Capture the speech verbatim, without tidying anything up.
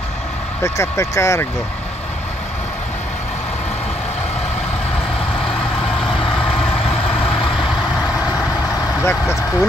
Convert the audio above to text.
P K P Cargo. Zakład.